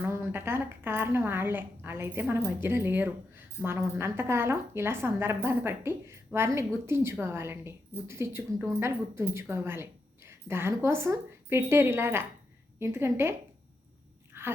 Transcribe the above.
ఉండటానికి కారణం వాళ్ళే. వాళ్ళైతే మన మధ్యలో లేరు. మనం ఉన్నంతకాలం ఇలా సందర్భాన్ని బట్టి వారిని గుర్తించుకోవాలండి. గుర్తు తెచ్చుకుంటూ ఉండాలి, గుర్తుంచుకోవాలి. దానికోసం పెట్టారు ఇలాగా. ఎందుకంటే ఆ